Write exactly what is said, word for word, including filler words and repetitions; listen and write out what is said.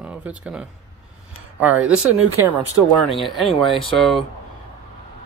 I don't know if it's gonna... All right, this is a new camera. I'm still learning it. Anyway, so...